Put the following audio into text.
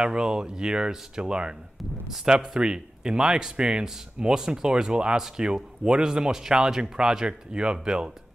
Several years to learn. Step 3. In my experience, most employers will ask you, what is the most challenging project you have built?